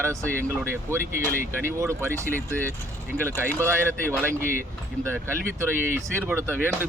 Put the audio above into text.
அரசு எங்களுடைய கோரிக்கைகளை கனிவோடு பரிசீலித்து எங்களுக்கு 50,000 வழங்கி இந்த கல்வித்துறையை சீர்படுத்த வேண்டும்.